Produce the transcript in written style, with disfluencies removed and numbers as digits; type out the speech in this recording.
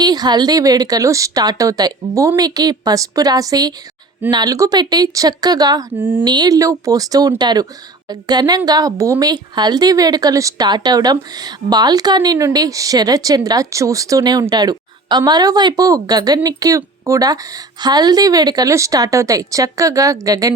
ఈ హల్దీ వేడుకలు స్టార్ట్ అవుతాయి. భూమికి పసుపు రాసి నలుగు పెట్టి చక్కగా నీళ్లు పోస్తూ ఉంటారు. ఘనంగా భూమి హల్దీ వేడుకలు స్టార్ట్ అవడం బాల్కనీ నుండి శరత్చంద్ర చూస్తూనే ఉంటాడు. మరోవైపు గగన్కి కూడా హల్దీ వేడుకలు స్టార్ట్ అవుతాయి. చక్కగా గగన్.